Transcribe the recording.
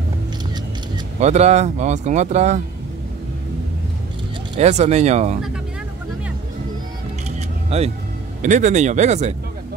Otra, vamos con otra. Eso, niño. Ay, venite, niño, véngase.